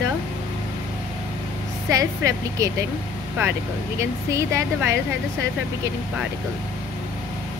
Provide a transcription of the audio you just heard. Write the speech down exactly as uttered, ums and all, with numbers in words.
The self-replicating particle. We can see that the virus has a self-replicating particle.